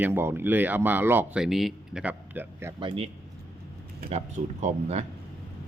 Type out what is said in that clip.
ยังบอกเลยเอามาลอกใส่นี้นะครับจากใบนี้ นะครับสูตรคอมนะ